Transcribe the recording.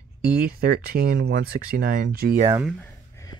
E13169GM.